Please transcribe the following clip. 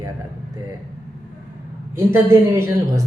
ಆಗುತ್ತೆ. ಇಂಥದ್ದೇ ನಿವೇಶನದಲ್ಲಿ ಹೊಸ.